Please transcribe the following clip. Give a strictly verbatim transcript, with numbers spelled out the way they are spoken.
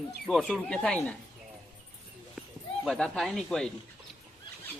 દોઢસો રૂપિયા થાય ના, બધા થાય નહીં કોઈ.